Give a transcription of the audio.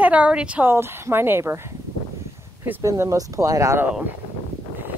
I had already told my neighbor, who's been the most polite out of them,